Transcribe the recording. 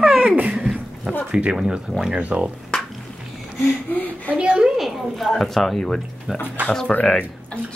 Egg! That's PJ when he was like 1 year old. What do you mean? That's how he would ask for egg.